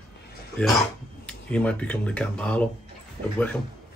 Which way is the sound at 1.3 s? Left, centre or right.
Centre.